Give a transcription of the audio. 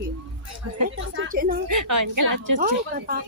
Ay, kalachuchi na. Oh, kalachuchi. Ay,